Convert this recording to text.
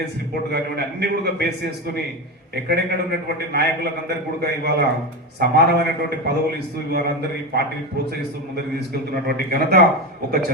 Report కానివ్వండి, అన్ని కూడా బేస్ చేసుకుని ఎక్కడెక్కడ ఉన్నటువంటి నాయకులకు అందరికీ కూడా ఇవాళ సమానమైనటువంటి పదవులు ఇస్తూ ఇవాళ అందరినీ పార్టీని ప్రోత్సహిస్తూ ముందరికి తీసుకెళ్తున్నటువంటి ఘనత ఒక.